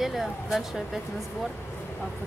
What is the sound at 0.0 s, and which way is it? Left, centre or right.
Speech, centre.